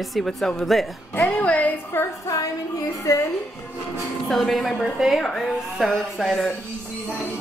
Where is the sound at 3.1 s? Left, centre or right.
Left.